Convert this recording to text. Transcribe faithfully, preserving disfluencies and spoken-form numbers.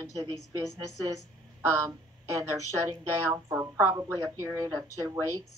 To these businesses, um, and they're shutting down for probably a period of two weeks.